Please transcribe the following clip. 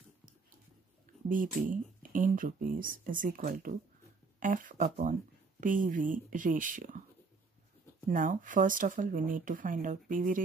BP in rupees is equal to F upon PV ratio. Now, first of all, we need to find out PV.